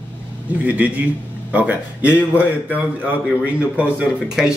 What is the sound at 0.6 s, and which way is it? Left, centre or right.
Speech, centre.